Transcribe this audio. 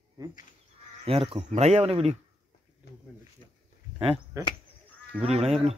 यहाँ रखो। बनाई आपने वीडियो? हैं? वीडियो बनाई आपने?